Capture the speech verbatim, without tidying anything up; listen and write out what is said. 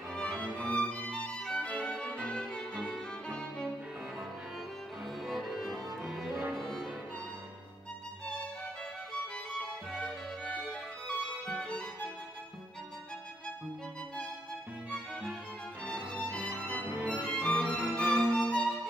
(no speech)